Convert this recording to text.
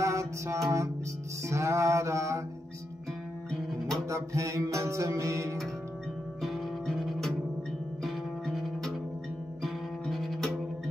Times, the sad eyes, and what that pain meant to me.